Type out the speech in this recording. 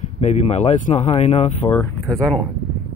Maybe my light's not high enough, or because I don't.